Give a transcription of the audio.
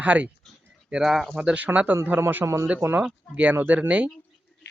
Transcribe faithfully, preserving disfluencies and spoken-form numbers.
হারি। এরা আমাদের সনাতন ধর্ম সম্বন্ধে কোনো জ্ঞান ওদের নেই।